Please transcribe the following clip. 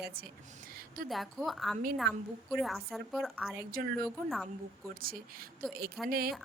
আছে। তো দেখো, আমি নাম বুক করে আসার পর আরেকজন লোকও নাম বুক করছে। তো এখানে।